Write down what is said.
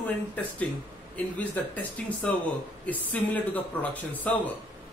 End-to-end testing in which the testing server is similar to the production server.